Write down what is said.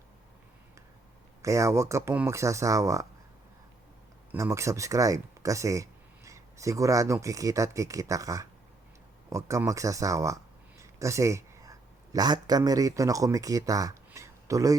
Kaya huwag ka pong magsasawa na mag-subscribe kasi siguradong kikita at kikita ka. Huwag kang magsasawa. Kasi lahat kami rito na kumikita, tuloy.